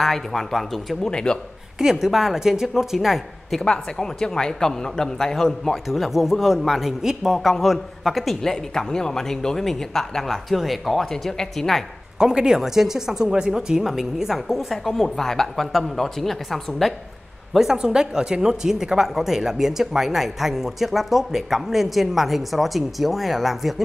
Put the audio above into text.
Thì hoàn toàn dùng chiếc bút này được. Cái điểm thứ ba là trên chiếc Note 9 này thì các bạn sẽ có một chiếc máy cầm nó đầm tay hơn, mọi thứ là vuông vức hơn, màn hình ít bo cong hơn và cái tỷ lệ bị cảm ứng vào màn hình đối với mình hiện tại đang là chưa hề có ở trên chiếc S9 này. Có một cái điểm ở trên chiếc Samsung Galaxy Note 9 mà mình nghĩ rằng cũng sẽ có một vài bạn quan tâm, đó chính là cái Samsung DeX. Với Samsung DeX ở trên Note 9 thì các bạn có thể là biến chiếc máy này thành một chiếc laptop để cắm lên trên màn hình, sau đó trình chiếu hay là làm việc.